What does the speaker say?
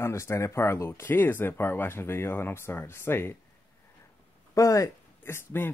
Understand that part of little kids that part watching the video, and I'm sorry to say it, but it's being